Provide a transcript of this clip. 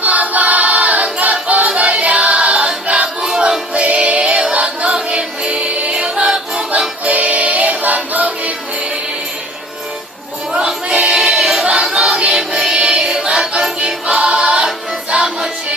Маланка, подолянка, бугом плила, ноги мила, бугом плила, ноги мила. Бугом мила, ноги мила, тонкі фартух замочила.